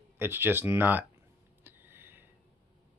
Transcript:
It's just not.